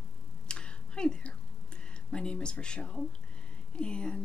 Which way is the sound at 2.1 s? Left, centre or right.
Centre.